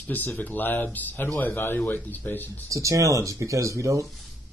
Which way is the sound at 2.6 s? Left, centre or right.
Right.